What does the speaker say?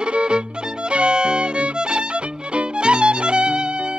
(no speech)